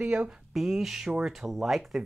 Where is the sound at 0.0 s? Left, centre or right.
Right.